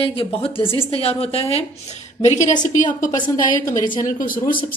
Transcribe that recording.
ये बहुत लजीज तैयार होता है। मेरी ये रेसिपी आपको पसंद आए तो मेरे चैनल को ज़रूर।